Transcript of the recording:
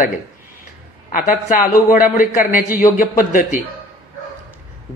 लागेल. आता चालू घडामोडी करण्याची योग्य पद्धती.